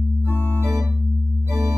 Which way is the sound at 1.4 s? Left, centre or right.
Right.